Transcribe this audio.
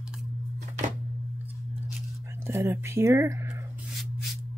Put that up here.